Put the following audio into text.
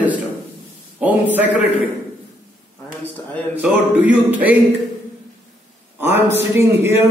Minister, Home Secretary. I understand. So do you think I'm sitting here?